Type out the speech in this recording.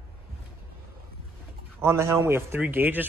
On the helm, we have three gauges.